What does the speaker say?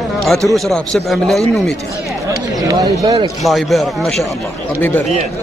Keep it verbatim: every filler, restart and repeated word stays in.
عتروس راه بسبعة ملايين ومئتين. الله يبارك. الله يبارك ما شاء الله، ربي يبارك.